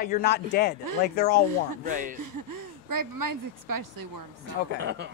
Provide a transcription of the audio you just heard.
You're not dead. Like, they're all warm. Right. Right, but mine's especially warm. So. Okay.